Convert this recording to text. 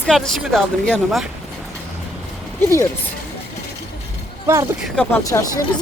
Kardeşimi de aldım yanıma. Gidiyoruz. Vardık kapalı çarşıya. Biz